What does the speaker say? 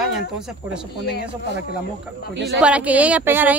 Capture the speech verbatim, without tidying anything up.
Entonces por eso ponen eso para que la mosca, porque eso, para que llegue a pegar ahí.